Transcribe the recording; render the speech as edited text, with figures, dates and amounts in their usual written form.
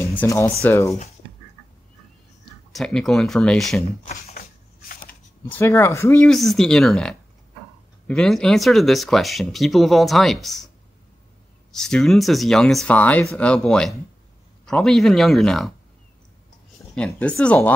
And also technical information. Let's figure out who uses the internet. We have an answer to this question. People of all types. Students as young as 5? Oh boy. Probably even younger now. Man, this is a lot.